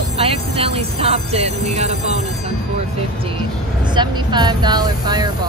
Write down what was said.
I accidentally stopped it and we got a bonus on 450. $75 fireball.